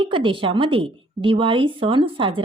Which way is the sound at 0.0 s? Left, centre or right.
Right.